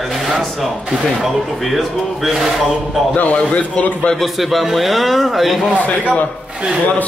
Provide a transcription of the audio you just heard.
A iluminação. Que tem? Falou com o Vesgo, o Vesgo falou com o Paulo. Não, aí o Vesgo falou que você vai amanhã, aí vamos no centro lá. Vamos lá no